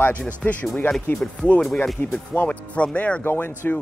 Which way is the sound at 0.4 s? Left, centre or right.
Left.